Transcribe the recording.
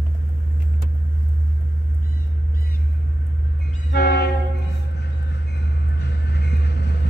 (no speech)